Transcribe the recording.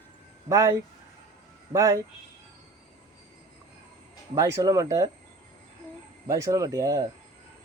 பாய் பாய் பாய் சொல்ல மாட்டேன். பாய் சொல்ல மாட்டியா?